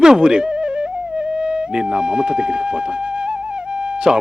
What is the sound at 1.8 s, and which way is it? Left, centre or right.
A woman's voice, right.